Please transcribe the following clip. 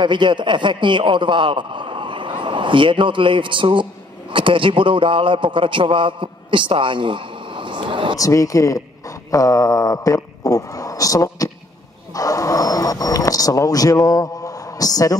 Vidět efektní odval jednotlivců, kteří budou dále pokračovat v přistání. Cvíky pilotů sloužilo 7.